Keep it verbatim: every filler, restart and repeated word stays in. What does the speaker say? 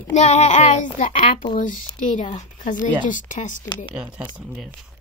No, it has the Apple's data because they Yeah. just tested it. Yeah, testing data.